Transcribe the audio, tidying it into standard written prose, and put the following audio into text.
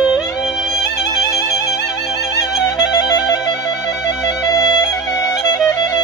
(no speech)